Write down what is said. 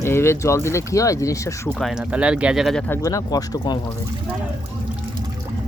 এইবার জল দিলে কি হয়, জিনিসটা শুকায় না, তাহলে আর গ্যাজা গ্যাজা থাকবে না, কষ্ট কম হবে।